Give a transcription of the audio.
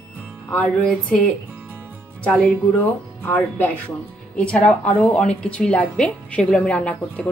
আর রয়েছে চালের গুঁড়ো আর বেসন। এছাড়াও আরও অনেক কিছুই লাগবে, সেগুলো আমি রান্না করতে।